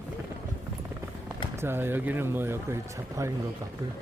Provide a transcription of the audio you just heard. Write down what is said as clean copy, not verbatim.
자, 여기는 뭐 여기까지 자파인 것 같고요.